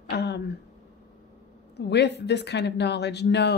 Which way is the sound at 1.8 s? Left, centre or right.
Left.